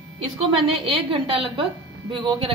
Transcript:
इसको मैंने 1 घंटा लगभग भिगो के।